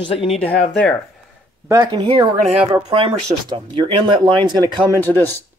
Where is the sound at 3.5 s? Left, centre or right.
Right.